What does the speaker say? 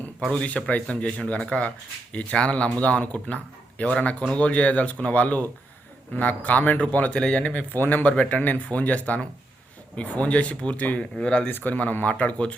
పరువు తీసే ప్రయత్నం చేసిండు కనుక ఈ ఛానల్ అమ్ముదాం అనుకుంటున్నా. ఎవరైనా కొనుగోలు చేయదలుచుకున్న వాళ్ళు నాకు కామెంట్ రూపంలో తెలియజేయండి. మీ ఫోన్ నెంబర్ పెట్టండి, నేను ఫోన్ చేస్తాను. మీకు ఫోన్ చేసి పూర్తి వివరాలు తీసుకొని మనం మాట్లాడుకోవచ్చు.